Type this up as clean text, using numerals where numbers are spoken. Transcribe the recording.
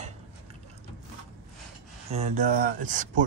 And it supports.